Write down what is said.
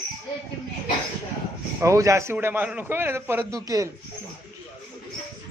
हो, जास्ती उड्या मारू नको, नाही तर परत दुखेल.